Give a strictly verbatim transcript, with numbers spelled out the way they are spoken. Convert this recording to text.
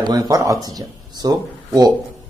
Going for oxygen. So O.